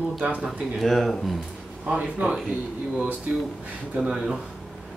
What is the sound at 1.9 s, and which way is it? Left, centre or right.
Speech, right.